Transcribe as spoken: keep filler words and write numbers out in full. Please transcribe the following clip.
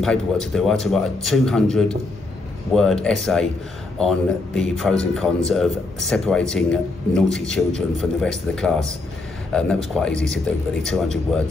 Paperwork to do. I had to write a two hundred word essay on the pros and cons of separating naughty children from the rest of the class. Um, that was quite easy to do, really, two hundred words.